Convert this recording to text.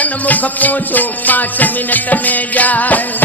मुख पहुंचो 5 मिनट में जाए।